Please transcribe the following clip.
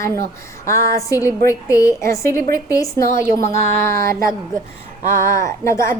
Celebrities, no, yung mga nag.